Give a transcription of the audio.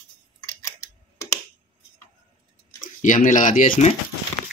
ये हमने लगा दिया इसमें।